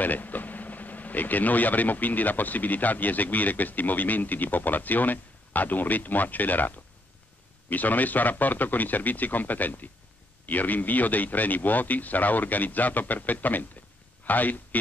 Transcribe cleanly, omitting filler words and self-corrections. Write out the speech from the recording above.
Eletto e che noi avremo quindi la possibilità di eseguire questi movimenti di popolazione ad un ritmo accelerato. Mi sono messo a rapporto con i servizi competenti. Il rinvio dei treni vuoti sarà organizzato perfettamente. Heil.